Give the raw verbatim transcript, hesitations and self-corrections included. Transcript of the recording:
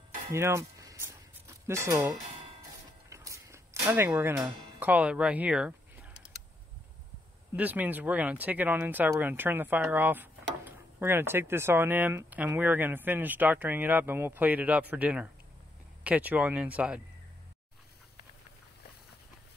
You know, this will, I think we're gonna call it right here. This means we're gonna take it on inside. We're gonna turn the fire off. We're gonna take this on in, and we are gonna finish doctoring it up, and we'll plate it up for dinner. Catch you on the inside.